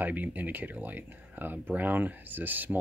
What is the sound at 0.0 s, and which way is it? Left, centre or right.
Speech, right.